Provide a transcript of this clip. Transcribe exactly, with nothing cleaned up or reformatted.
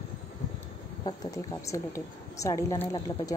फक्त ते काप सेलोटेप साडीला नाही लागलं पाहिजे.